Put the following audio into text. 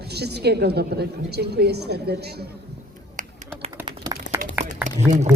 Wszystkiego dobrego. Dziękuję serdecznie. Dziękuję.